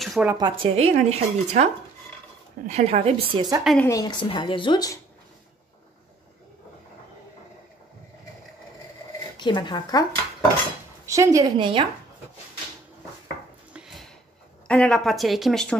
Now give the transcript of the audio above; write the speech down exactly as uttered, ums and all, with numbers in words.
شوفوا la pâte تاعي راني حليتها، نحلها غير بالسياسة. أنا هنايا نقسمها على زوج كيما هكا. شنو ندير هنايا؟ أنا la pâte تاعي كيما شفتوا.